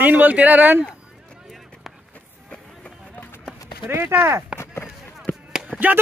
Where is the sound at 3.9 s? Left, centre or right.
Right.